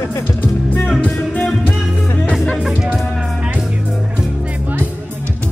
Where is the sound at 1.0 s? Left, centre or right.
Left.